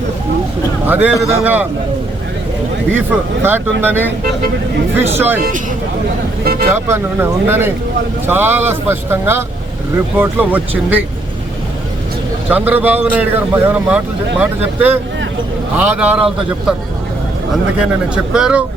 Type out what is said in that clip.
అదేవిధంగా beef fat ఉందని, fish oil చేప నూనె ఉందని చాలా స్పష్టంగా రిపోర్ట్లో వచ్చింది. చంద్రబాబు నాయుడు గారు ఏమైనా మాట చెప్తే ఆధారాలతో చెప్తారు. అందుకే నేను చెప్పారు.